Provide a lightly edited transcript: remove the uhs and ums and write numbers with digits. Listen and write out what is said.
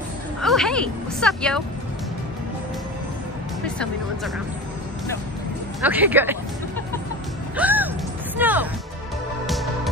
Oh, hey, what's up, yo? Please tell me no one's around. No. Okay, good. Snow!